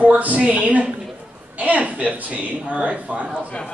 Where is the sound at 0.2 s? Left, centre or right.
Right.